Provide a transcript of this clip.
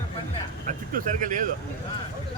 ఆ చుట్టూ సరిగ్గా లేదు.